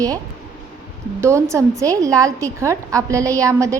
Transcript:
2 चमचे लाल तिखट आपल्याला यामध्ये.